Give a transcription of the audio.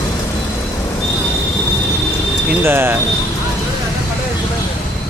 இந்த.